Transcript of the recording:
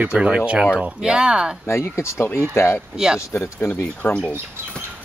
Super like gentle. Art. Yeah. Now you could still eat that. It's just that it's going to be crumbled.